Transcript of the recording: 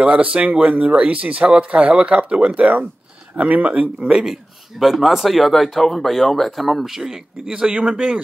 Allowed to sing when Raisi's helicopter went down? I mean, maybe. But Masa Yadai Tovim Bayom V'Atem Amrim. These are human beings.